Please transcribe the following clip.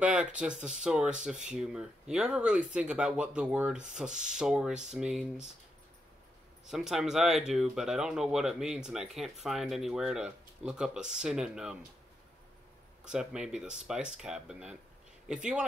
Back to Thesaurus of Humor. You ever really think about what the word thesaurus means? Sometimes I do, but I don't know what it means and I can't find anywhere to look up a synonym. Except maybe the spice cabinet. If you want